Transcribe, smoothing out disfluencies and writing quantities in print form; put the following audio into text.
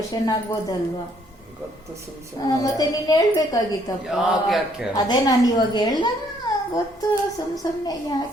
Question ಆಗ್ಬೋದಲ್ವಾ? ಗೊತ್ತು, ಸುಮ್ ಸುಮ್ನೆ. ಮತ್ತೆ ನೀನ್ ಹೇಳ್ಬೇಕಾಗಿತ್ತಪ್ಪ. ಯಾಕೆ? ಅದೇ ನಾನು ಇವಾಗ ಹೇಳ್ದಾಗ ಗೊತ್ತು, ಸುಮ್ ಸುಮ್ನೆ ಯಾಕೆ.